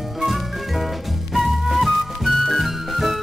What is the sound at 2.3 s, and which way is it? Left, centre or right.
Music, centre.